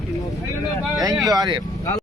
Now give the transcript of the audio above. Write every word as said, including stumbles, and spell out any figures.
Thank you Arif.